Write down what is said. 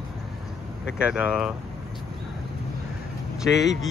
Look at the JV.